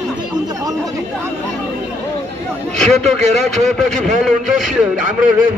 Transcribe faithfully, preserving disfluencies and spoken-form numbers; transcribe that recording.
सेतो घेरा छोएपछि फल हुन्छ। हाम्रो।